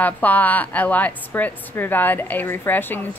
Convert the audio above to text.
Apply a light spritz to provide a refreshing